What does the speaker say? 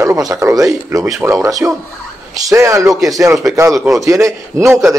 Para sacarlo de ahí. Lo mismo la oración. Sean lo que sean los pecados que uno tiene, nunca.